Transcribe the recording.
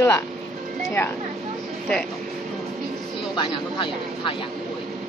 了，这样，对。因为我本来想说怕有人怕阳痿。